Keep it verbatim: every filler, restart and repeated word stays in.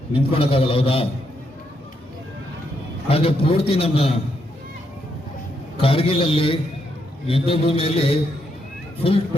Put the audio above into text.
ನಿಂತ್ಕೊಳಕ್ಕಾಗಲ್ಲ, ಹೌದಾ? ಹಾಗೆ ಪೂರ್ತಿ ನಮ್ಮ ಕಾರ್ಗಿಲಲ್ಲಿ ಯುದ್ಧ ಭೂಮಿಯಲ್ಲಿ ಫುಲ್.